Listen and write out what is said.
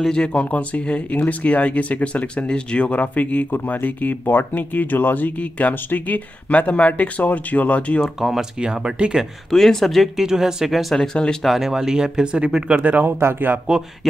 लीजिए कौन कौन सी है। इंग्लिश की आएगी second selection list, geography की, कुरमाली की, बॉटनी की, जूलॉजी की, केमिस्ट्री की, मैथमेटिक्स और जियोलॉजी और कॉमर्स की यहाँ पर, ठीक है। तो इन सब्जेक्ट की जो है second selection list आने वाली है। फिर से रिपीट कर दे रहा हूँ ताकि आपको।